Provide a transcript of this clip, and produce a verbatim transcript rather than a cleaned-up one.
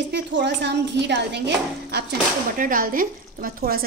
इस पर थोड़ा सा हम घी डाल देंगे, आप चाहें तो बटर डाल दें, तो मैं थोड़ा सा।